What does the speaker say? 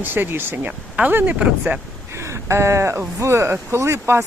Інше рішення. Але не про це. Коли